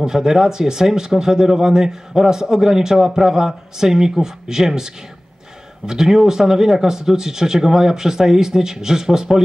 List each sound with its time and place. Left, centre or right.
0.0 s speech: centre